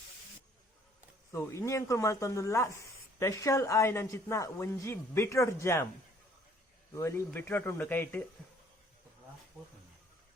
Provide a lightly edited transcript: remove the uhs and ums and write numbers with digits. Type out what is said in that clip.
So ಇನಿ ಅಂಕುಲ್ ಮಲ್ತೊಂದುಲ್ಲ special ಆಯಿನಂಚಿತ್ನ ಒಂಜಿ beetroot jam. ಒಲಿ ಬೀಟ್ರೋಟ್ ಉಂಡು ಕೈಟ್.